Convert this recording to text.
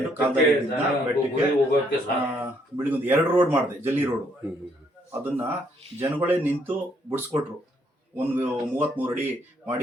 ಕಾಲ್ದಾರಿ ಬೆಟ್ಟಕ್ಕೆ ಹೋಗೋಕೆ ಬೆಳಿಗ್ಗೆ ಒಂದು ಎರಡು ರೋಡ್ ಮಾಡಿದೆ, ಜಲ್ಲಿ ರೋಡು. ಅದನ್ನ ಜನಗಳೇ ನಿಂತು ಬಿಡಿಸ್ಕೊಟ್ರು. ಒಂದು 33 ಅಡಿ ಮಾಡಿ.